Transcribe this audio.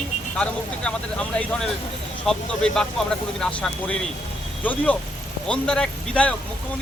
তার মুখ থেকে আমরা এই ধরনের শব্দ বা বাক্য আমরা কোনোদিন আশা করিনি। যদিও ওন্দার এক বিধায়ক মুখ্যমন্ত্রী।